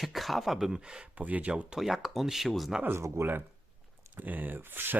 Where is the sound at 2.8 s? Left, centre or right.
Right.